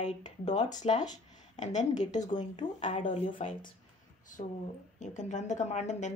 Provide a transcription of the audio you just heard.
Write dot slash and then git is going to add all your files. So you can run the command and then